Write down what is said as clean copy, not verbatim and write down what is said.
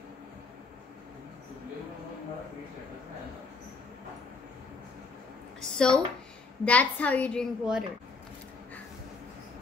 So that's how you drink water.